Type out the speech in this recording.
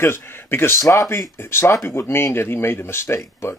Because sloppy would mean that he made a mistake, but.